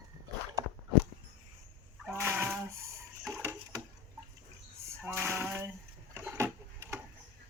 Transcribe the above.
5, 6।